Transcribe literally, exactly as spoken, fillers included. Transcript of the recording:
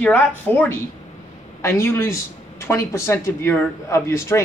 You're at forty and you lose twenty percent of your, of your strength.